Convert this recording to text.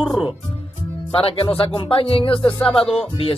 Para que nos acompañen este sábado.